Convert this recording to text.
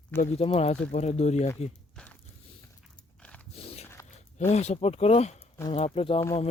બાકી તમારા હાથ ઉપર દોરી આખી. સપોર્ટ કરો. અને આપણે તો આમાં.